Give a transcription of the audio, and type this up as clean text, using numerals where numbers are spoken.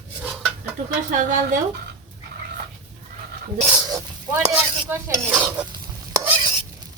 একটু কষা জাল দেও, পরে একটু কষে নেব।